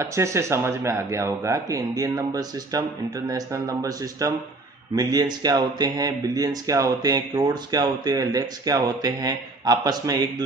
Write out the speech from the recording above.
अच्छे से समझ में आ गया होगा कि Indian number system, international number system, millions क्या होते हैं, बिलियंस क्या होते हैं, करोड़ क्या होते हैं, लैक्स क्या होते हैं, आपस में एक।